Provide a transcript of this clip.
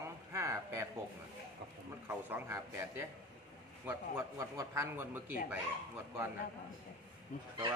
2586 นะ ครับผม มันเข้า 258 เด้ งวดพันงวดเมื่อกี้ไปอะ งวดก่อนนะ แต่ว่